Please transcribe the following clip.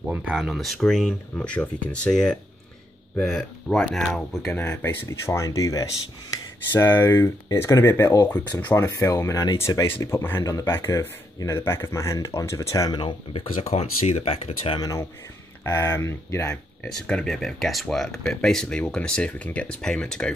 £1 on the screen. I'm not sure if you can see it, but right now we're going to basically try and do this. So it's going to be a bit awkward because I'm trying to film and I need to basically put my hand on the back of, you know, the back of my hand onto the terminal, and because I can't see the back of the terminal, you know, it's going to be a bit of guesswork. But basically we're going to see if we can get this payment to go